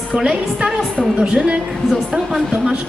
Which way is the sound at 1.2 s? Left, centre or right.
Right.